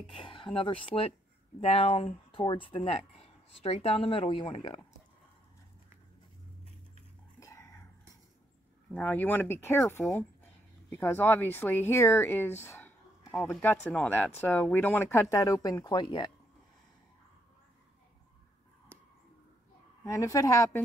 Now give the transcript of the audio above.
Another slit down towards the neck. Straight down the middle you want to go. Okay. Now you want to be careful because obviously here is all the guts and all that, so we don't want to cut that open quite yet. And if it happens,